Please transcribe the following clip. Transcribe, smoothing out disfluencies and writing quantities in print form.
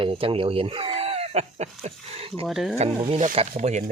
จังเหลียวเห็น บ่เด้อ กันบ่มีแนวกัดก็บ่เห็น